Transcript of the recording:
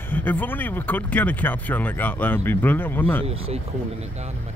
If only we could get a capture like that, that would be brilliant, wouldn't it? You see cooling it down.